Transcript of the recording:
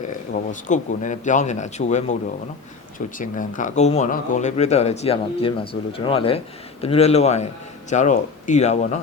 ဟိုပေါ့ scope ကိုနည်းနည်းပြောင်းနေတာအချိုပဲမဟုတ်တော့ဘူးနော်ချိုချင်ကန်ခအကုန်ပေါ့နော်အကုန်လေးပရိသတ်လည်းကြည့်ရမှာပြင်းမှာဆိုလို့ကျွန်တော်ကလည်းတမျိုးလေးလောက်ရရင်ကြားတော့အီတာပေါ့နော်။